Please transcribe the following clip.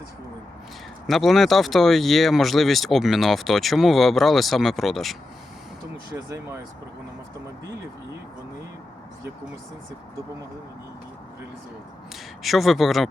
Хвилин. На Планет Авто є можливість обміну авто. Чому ви обрали саме продаж? Ну, тому що я займаюся пригоном автомобілів, і вони в якомусь сенсі допомогли мені її реалізувати. Що ви